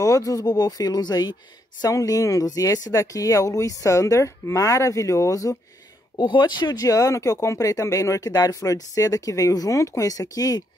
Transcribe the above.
Todos os Bulbophyllums aí são lindos. E esse daqui é o Luiz Sander, maravilhoso. O Rothschildiano, que eu comprei também no Orquidário Flor de Seda, que veio junto com esse aqui.